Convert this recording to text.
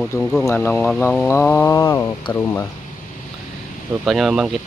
Tunggu nggak nongol-nongol ke rumah. Rupanya memang kita.